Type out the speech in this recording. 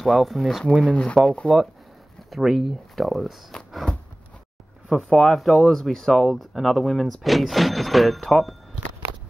Well, from this women's bulk lot, $3. For $5 we sold another women's piece, just a top.